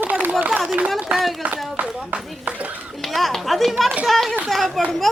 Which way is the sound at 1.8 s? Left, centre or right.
Right.